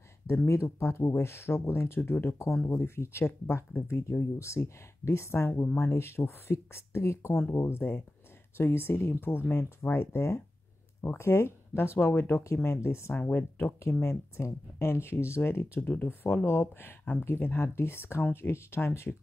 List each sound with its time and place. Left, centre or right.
0.5 s speech: left
13.1 s speech: left
15.8 s speech: left